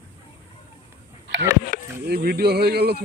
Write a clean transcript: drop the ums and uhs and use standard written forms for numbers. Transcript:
এই ভিডিও হয়ে গেল।